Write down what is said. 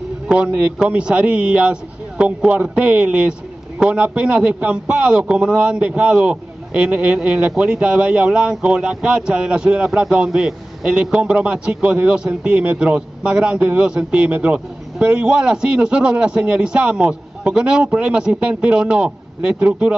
Con comisarías, con cuarteles, con apenas descampados como nos han dejado en la escuelita de Bahía Blanca o la cacha de la Ciudad de La Plata, donde el escombro más chico es de 2 centímetros, más grande es de 2 centímetros. Pero igual así nosotros la señalizamos, porque no es un problema si está entero o no la estructura.